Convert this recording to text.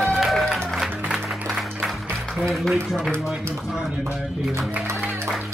Playing lead trumpet, Mike Campagna back here.